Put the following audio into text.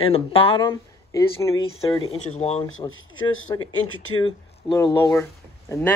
And the bottom is going to be 30 inches long, so it's just like an inch or two, a little lower than that.